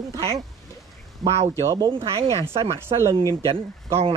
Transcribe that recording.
Tháng bao chữa 4 tháng nha, sái mặt sái lưng nghiêm chỉnh. Con.